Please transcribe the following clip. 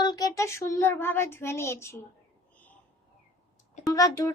কেটে সুন্দরভাবে ধুয়ে নিয়েছি। আমরা।